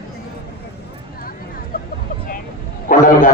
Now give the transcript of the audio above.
కొండల గారు.